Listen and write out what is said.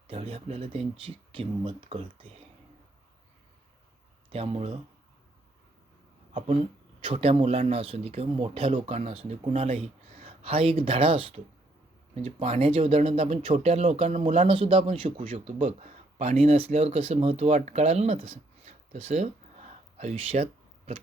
त्यावेळी आपल्याला त्यांची किंमत कळते. त्यामुळं आपण छोट्या मुलांना असू दे किंवा मोठ्या लोकांना असू दे, कुणालाही हा एक धडा असतो. म्हणजे पाण्याच्या उदाहरणात आपण छोट्या लोकांना, मुलांनासुद्धा आपण शिकवू शकतो. बघ, पाणी नसल्यावर कसं महत्त्व कळालं ना, तसं तसं आयुष्यात.